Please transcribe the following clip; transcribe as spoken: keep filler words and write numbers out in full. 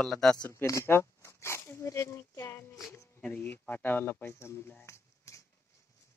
वाला दस रुपये दिखाओ। अरे ये फाटा वाला पैसा मिला है।